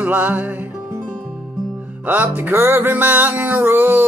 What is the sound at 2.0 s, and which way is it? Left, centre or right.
Music, right.